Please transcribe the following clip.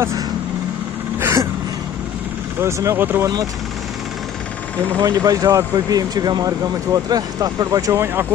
تۄہہِ اوسوٕ مےٚ اوترٕ ووٚنمُت، یِم ہٲنۍ بَچہِ ڈاگ پٔپی، یِم چھِ بٮ۪مار گٔمٕتۍ اوترٕ۔ تَتھ پٮ۪ٹھ بَچو وۄنۍ اَکُے۔